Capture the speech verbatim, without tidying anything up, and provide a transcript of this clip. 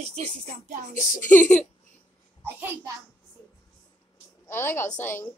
This is not balancing. I hate balancing. I like I was saying.